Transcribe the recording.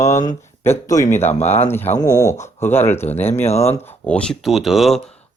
100두입니다만 향후 허가를 더 내면 50두 더